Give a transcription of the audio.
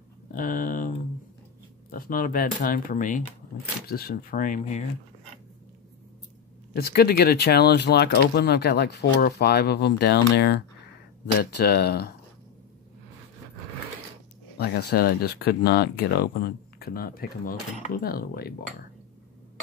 That's not a bad time for me. Let me keep this in frame here. It's good to get a Challenglock open. I've got like 4 or 5 of them down there that, like I said, I just could not get open. Could not pick them open. Move out of the way, bar.